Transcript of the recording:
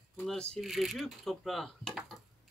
Bunları sivrilteceğiz toprağa.